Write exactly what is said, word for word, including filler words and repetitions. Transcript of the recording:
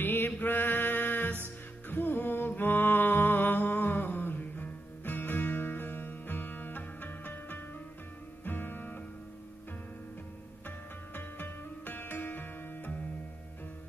Deep grass, cold water.